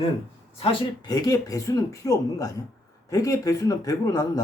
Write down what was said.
사실 100의 배수는 필요 없는 거 아니야? 100의 배수는 100으로 나누면.